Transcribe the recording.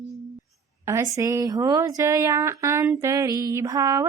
असे हो जया अंतरी भाव.